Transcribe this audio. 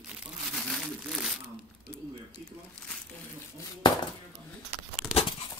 Vanavond een handen vol aan het onderwerp Griekenland. Komen er nog andere onderwerpen aan bod?